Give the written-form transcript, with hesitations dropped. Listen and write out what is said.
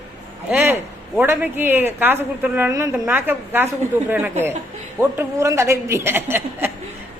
ஏய், உடம்புக்கு காசு கொடுத்துடலான்னு இந்த மேக்கப் காசு கொடுத்து விட்ரு எனக்கு. பொட்டு பூரா தடவி.